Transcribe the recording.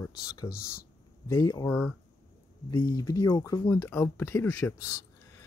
Because they are the video equivalent of potato chips.